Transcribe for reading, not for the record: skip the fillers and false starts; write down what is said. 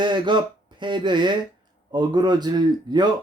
가 폐려에 어그러질려.